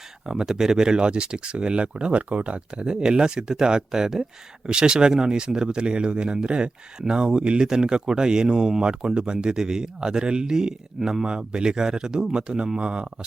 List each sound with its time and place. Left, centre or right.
0.3 s speech: centre